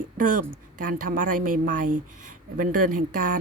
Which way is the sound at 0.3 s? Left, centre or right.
Right.